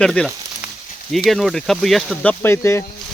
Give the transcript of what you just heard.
ಕಡ್ದಿಲ್ಲ. ಈಗ ನೋಡ್ರಿ ಕಬ್ಬು ಎಷ್ಟು ದಪ್ಪ ಐತೆ.